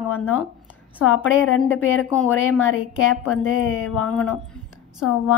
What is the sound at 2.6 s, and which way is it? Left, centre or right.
A woman's voice, left.